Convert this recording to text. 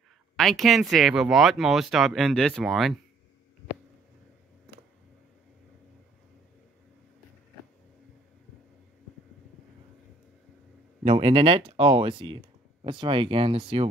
I can save a lot more stuff in this one. No internet? Oh, I see. Let's try again to see.